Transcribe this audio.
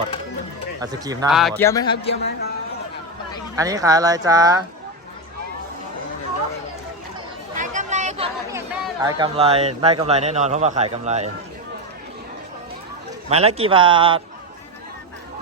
ไอศครีมหน้าหด เกี๊ยวไหมครับ เกี๊ยวไหมครับ อันนี้ขายอะไรจ๊ะ ขายกำไรค่ะผมอยากได้ ขายกำไรได้กำไรแน่นอนเพราะว่าขายกำไรไม้ละกี่บาท